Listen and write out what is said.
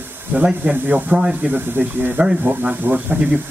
So, ladies and gentlemen, your prize giver for this year, very important man to us, I give you